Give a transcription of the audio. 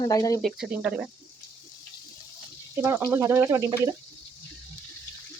দাঁড়িয়ে দাঁড়িয়ে দেখছে ডিমটা দেবে। এবার অলমোস্ট ভাজা হয়ে গেছে, এবার ডিমটা দিয়ে দেবে।